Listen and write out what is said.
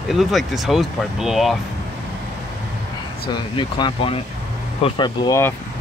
It looks like this hose probably blew off. So new clamp on it. Hose probably blew off.